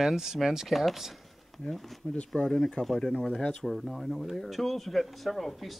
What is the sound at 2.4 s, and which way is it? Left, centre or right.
Speech, centre.